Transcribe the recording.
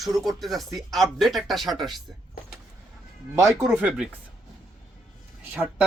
শুরু করতে যাচ্ছি, আপডেট একটা শার্ট আসছে, মাইক্রো ফেব্রিক্স। শার্টটা।